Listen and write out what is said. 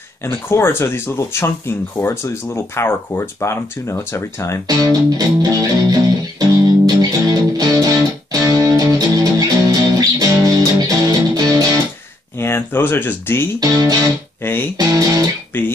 And the chords are these little chunking chords, so these little power chords, bottom two notes every time. And those are just D, A, B.